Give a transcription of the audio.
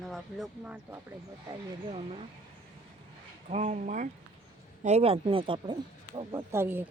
નવા બ્લોગમાં. તો આપણે બતાવીએ જો હમણાં ઘઉંમાં આવ્યા જ નથી આપણે, તો બતાવીએ.